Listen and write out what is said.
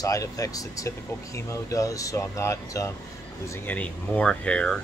Side effects that typical chemo does, so I'm not losing any more hair.